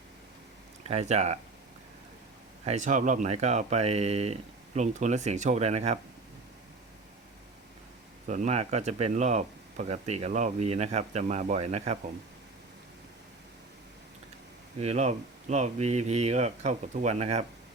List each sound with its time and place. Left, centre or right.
0.9 s speech: right
2.6 s speech: right
8.3 s speech: right
14.8 s speech: right